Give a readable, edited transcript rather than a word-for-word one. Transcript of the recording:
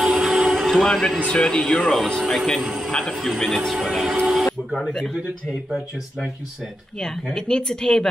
230 euros. I can cut a few minutes for that. We're gonna give it a taper, just like you said. Yeah, okay? It needs a taper.